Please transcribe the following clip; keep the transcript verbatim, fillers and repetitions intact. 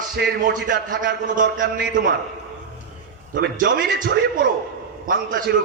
শেষ মসজিদে আর থাকার কোনো দরকার নেই তোমার, তবে জমিনে ছড়িয়ে পড়ো। ফান্তাশিরু।